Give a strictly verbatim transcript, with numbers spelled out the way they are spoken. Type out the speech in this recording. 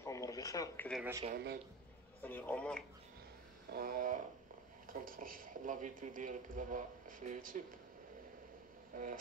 الأمور بخير، كدير مع شي عمل يعني الأمور. آه كنتفرج في واحد la vidéo ديالك دابا في اليوتيوب. آه.